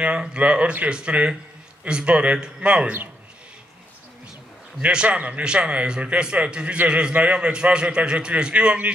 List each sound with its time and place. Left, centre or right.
0.0 s speech: centre
4.7 s a man's voice: centre